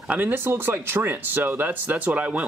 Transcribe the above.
I mean, this looks like Trent, so that's what I went